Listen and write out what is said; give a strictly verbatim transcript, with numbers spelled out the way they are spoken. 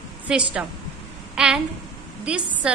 system, and this.